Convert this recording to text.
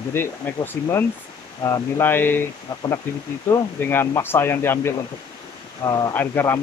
Jadi microsiemens, nilai conductivity itu dengan masa yang diambil untuk air garam.